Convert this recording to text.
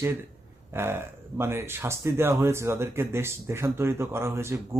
মানে শাস্তি দেওয়া হয়েছে, তাদেরকে দেশান্তরিত করা হয়েছে।